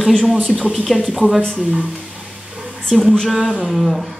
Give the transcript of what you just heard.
Régions subtropicales qui provoquent ces rougeurs.